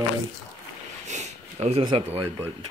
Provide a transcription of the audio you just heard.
I was gonna stop the light, but it's